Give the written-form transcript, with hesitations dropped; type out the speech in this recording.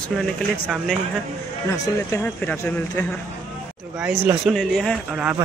लहसुन लेने के लिए सामने ही है, लहसुन लेते हैं फिर आपसे मिलते हैं। तो गाइस लहसुन ले लिया है और आप।